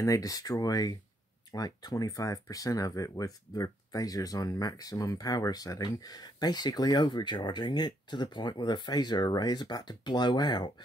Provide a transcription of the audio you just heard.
And they destroy like 25% of it with their phasers on maximum power setting, basically overcharging it to the point where the phaser array is about to blow out.